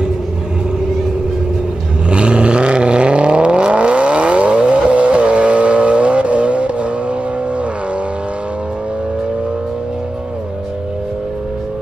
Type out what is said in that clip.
(no speech)